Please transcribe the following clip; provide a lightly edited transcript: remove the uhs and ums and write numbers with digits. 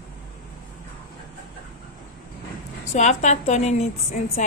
So after turning it inside